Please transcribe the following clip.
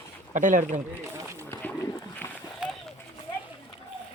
கட்டையில் எடுத்துருங்க.